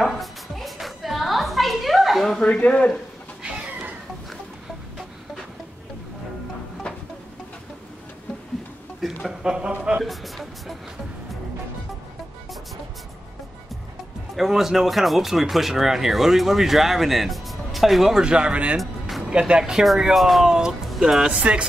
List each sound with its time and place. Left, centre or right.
0.0 s music: centre
2.4 s a man's voice: left
9.4 s speech: centre
10.0 s speech: centre
14.3 s speech: centre; by 18.8 s right
18.8 s music: centre
19.3 s speech: centre
21.3 s speech: right